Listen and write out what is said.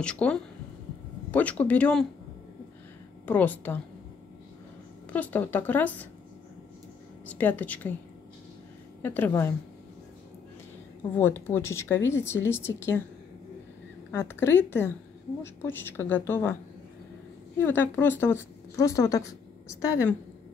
Почку. Почку берем просто. Просто вот так раз с пяточкой и отрываем. Вот почечка, видите, листики открыты. Может, почечка готова. И вот так просто вот так ставим.